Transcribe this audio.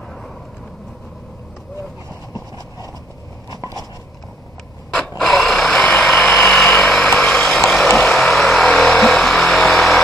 (no speech)